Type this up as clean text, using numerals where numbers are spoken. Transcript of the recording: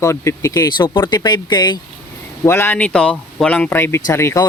Code 50K. So 45K, wala nito, walang private sa record.